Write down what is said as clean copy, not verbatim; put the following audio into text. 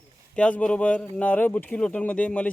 त्याचबरोबर नारळ बुटकी लोटनमध्ये.